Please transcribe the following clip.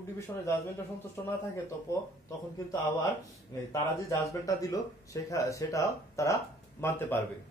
ডিভিশনের জাজমেন্টে সন্তুষ্ট না থাকে, তখন কিন্তু আবার তারা যে জাজমেন্টটা দিল সেটাও তারা মানতে পারবে।